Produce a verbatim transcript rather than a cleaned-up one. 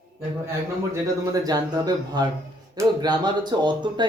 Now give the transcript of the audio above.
দেখো, এক নম্বর যেটা তোমাদের জানতে হবে, ভার্ব। দেখো, গ্রামার হচ্ছে অতটা।